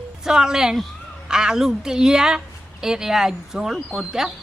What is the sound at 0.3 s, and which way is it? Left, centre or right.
Speech, centre.